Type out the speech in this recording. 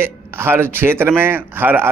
हर क्षेत्र में, हर।